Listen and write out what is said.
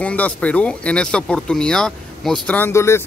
Fundas Perú, en esta oportunidad mostrándoles